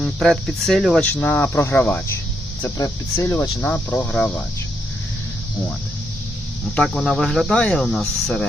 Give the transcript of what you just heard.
Предпідсилювач на програвач. Це предпідсилювач на програвач. От. Так вона виглядає у нас всередині.